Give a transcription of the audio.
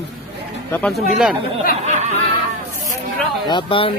89. 8.